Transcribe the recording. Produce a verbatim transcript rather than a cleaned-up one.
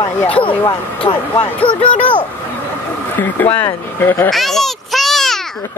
One, yeah, only one, one, one. Two, two, two. One. I.